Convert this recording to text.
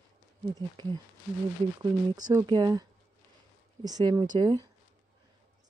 ये देखें, ये बिल्कुल मिक्स हो गया है। इसे मुझे।